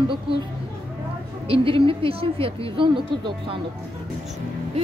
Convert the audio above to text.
9, indirimli peşin fiyatı 119.99.